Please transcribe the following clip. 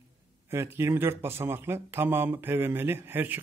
Evet, 24 basamaklı, tamamı PVM'li her.